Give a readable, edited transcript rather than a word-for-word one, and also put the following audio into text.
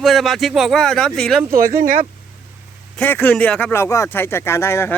เพื่อนสมาชิกบอกว่าน้ำสีเริ่มสวยขึ้นครับ แค่คืนเดียวครับเราก็ใช้จัดการได้นะฮะ